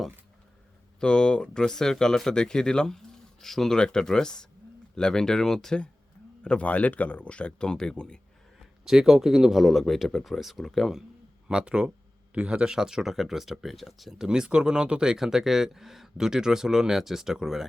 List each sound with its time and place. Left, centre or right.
0.9 s speech: centre
8.5 s speech: centre
11.4 s speech: centre